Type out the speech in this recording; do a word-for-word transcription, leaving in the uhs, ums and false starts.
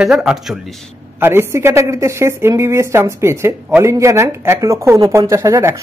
হাজার আটচল্লিশ। আর এসসি ক্যাটাগরিতে শেষ এমবিবিএস চান্স পেয়েছে, all India rank এক লক্ষ উনপঞ্চাশ হাজার একশো।